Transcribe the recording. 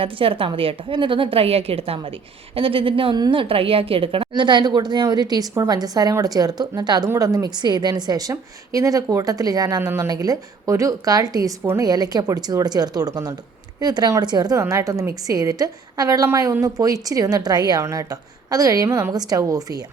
അത് ചേർത്താൽ മതി കേട്ടോ. എന്നിട്ടൊന്ന് ഡ്രൈ ആക്കി എടുത്താൽ മതി. എന്നിട്ട് ഇതിനെ ഒന്ന് ഡ്രൈ ആക്കി എടുക്കണം. എന്നിട്ട് അതിന്റെ കൂട്ടത്തിൽ ഞാൻ 1 ടീസ്പൂൺ പഞ്ചസാരയും കൂടെ ചേർത്തു. എന്നിട്ട് അതും കൂടെ ഒന്ന് മിക്സ് ചെയ്തതിന് ശേഷം ഇതിന്റെ കൂട്ടത്തിൽ ഞാനാണെന്നുണ്ടെങ്കിൽ ഒരു 1/4 ടീസ്പൂൺ ഏലക്ക പൊടിച്ചതുകൂടെ ചേർത്ത് കൊടുക്കുന്നുണ്ട്. ഇത് ഇത്രയും കൂടെ ചേർത്ത് നന്നായിട്ടൊന്ന് മിക്സ് ചെയ്തിട്ട് ആ വെള്ളമായി ഒന്ന് പോയി ഇച്ചിരി ഒന്ന് ഡ്രൈ ആവണം കേട്ടോ. അത് കഴിയുമ്പോൾ നമുക്ക് സ്റ്റൗ ഓഫ് ചെയ്യാം.